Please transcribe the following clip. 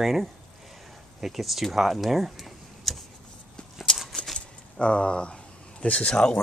Strainer. It gets too hot in there. This is how it works.